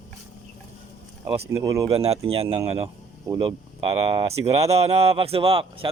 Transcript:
Tapos inuulugan natin yan ng ano, ulog para sigurado ano pagsubok. Shout